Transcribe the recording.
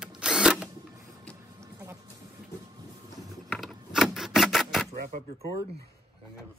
Just wrap up your cord and you have a